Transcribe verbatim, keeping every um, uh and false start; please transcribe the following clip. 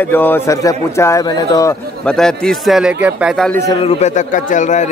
जो सर से पूछा है मैंने तो बताया तीस से लेके पैंतालीस रुपए तक का चल रहा है।